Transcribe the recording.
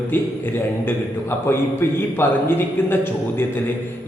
22 കിട്ടും. അപ്പോൾ ഇപ്പം ഈ പറഞ്ഞിരിക്കുന്ന ചോദ്യത്തിൽ